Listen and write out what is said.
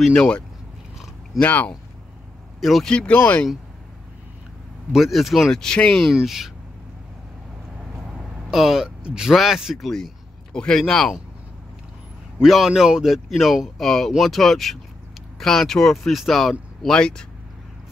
We know it. Now, it'll keep going, but it's going to change drastically. Okay, now, we all know that, you know, One Touch, Contour, Freestyle Lite,